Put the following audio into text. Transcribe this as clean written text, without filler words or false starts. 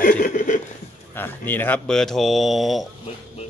อ่ะนี่นะครับเบอร์โทร เบอร์